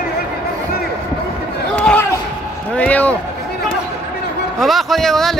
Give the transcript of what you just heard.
Dale, Diego. Abajo, Diego, dale.